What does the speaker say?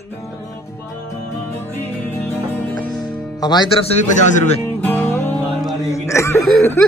हमारी तरफ से भी 50 रुपए।